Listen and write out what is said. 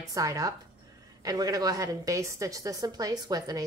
Side up. And we're going to go ahead and baste stitch this in place with an